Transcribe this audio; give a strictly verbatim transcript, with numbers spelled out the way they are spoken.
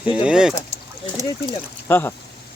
হ্যাঁ হ্যাঁ।